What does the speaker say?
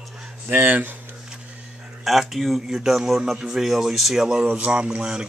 Then after you're done loading up your video, you see I loaded up Zombieland.